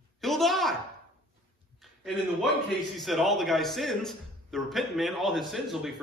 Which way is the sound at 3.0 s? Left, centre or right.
Centre.